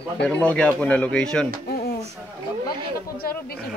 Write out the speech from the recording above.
Pero mao gyapon na location. Oo. Pagbagyo na pud sa Ruby.